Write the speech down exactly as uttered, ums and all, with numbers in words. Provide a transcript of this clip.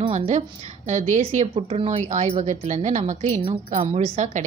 வந்து தேசிய புற்றுநோய் ஆய்வகத்துலேருந்து நமக்கு இன்னும் முழுசாக கிடை.